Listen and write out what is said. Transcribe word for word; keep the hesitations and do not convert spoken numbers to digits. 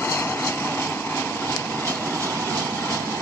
(no speech)